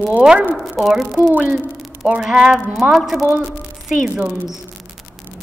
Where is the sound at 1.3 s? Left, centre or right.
Right.